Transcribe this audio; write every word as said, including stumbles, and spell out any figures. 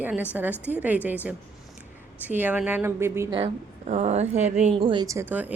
અને સરસથી રહી જાય છે. પછી આવા નાના બેબીના હેર રિંગ હોય છે તો.